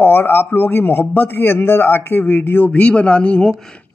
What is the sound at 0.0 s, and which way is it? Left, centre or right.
A man's voice, left.